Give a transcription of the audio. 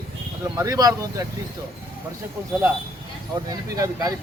ಅದನ್ನು ಮರಿಬಾರ್ದು ಅಂತ ಅಟ್ಲೀಸ್ಟು ವರ್ಷಕ್ಕೊಂದ್ಸಲ ಅವ್ರ ನೆನಪಿಗಾಗಿ ಕಾರ್ಯಕ್ರಮ.